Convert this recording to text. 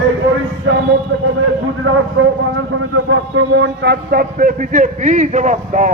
এই ওড়িশা, মধ্যপ্রদেশ, গুজরাট সহ বাংলা সমিতির আক্রমণ কার স্বার্থে? বিজেপি জবাব দাও।